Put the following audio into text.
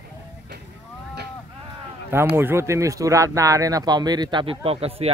Tamo junto e misturado na Arena Palmeiras e Itapipoca, Ceará.